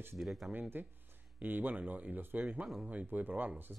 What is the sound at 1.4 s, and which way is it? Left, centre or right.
Speech, right.